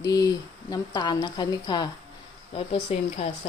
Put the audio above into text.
ดีน้ำตาลนะคะนี่ค่ะ 100%ค่ะใส่